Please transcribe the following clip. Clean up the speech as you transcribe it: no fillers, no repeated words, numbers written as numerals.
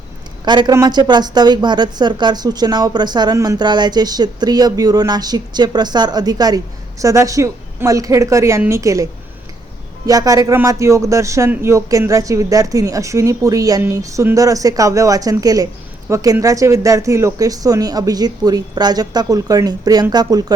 कार्यक्रमाचे प्रास्ताविक भारत सरकार सूचना व प्रसारण मंत्रालयाचे क्षेत्रीय ब्युरो नाशिकचे प्रसार अधिकारी सदाशिव मलखेडकर यांनी केले. या कार्यक्रमात योगदर्शन योग केंद्राची विद्यार्थिनी अश्विनी पुरी यांनी सुंदर असे काव्य वाचन केले व केंद्राचे विद्यार्थी लोकेश सोनी, अभिजित पुरी, प्राजक्ता कुलकर्णी, प्रियंका कुलकर्णी.